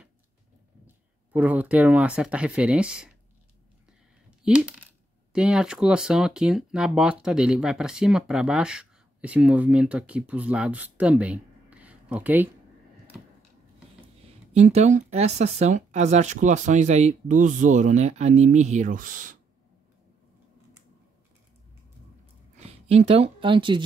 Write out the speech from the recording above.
Por ter uma certa referência. E tem articulação aqui na bota dele. Vai para cima, para baixo. Esse movimento aqui para os lados também. Ok? Então, essas são as articulações aí do Zoro, né? Anime Heroes. Então, antes de